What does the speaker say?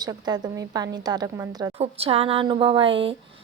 शकता तुम्ही पाणी तारक मंत्र. खूप छान अनुभव आहे.